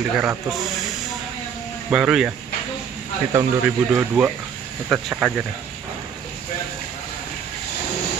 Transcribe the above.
300 baru ya. Ini tahun 2022. Kita cek aja nih.